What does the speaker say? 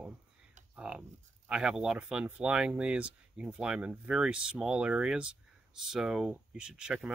I have a lot of fun flying these. You can fly them in very small areas, so you should check them out.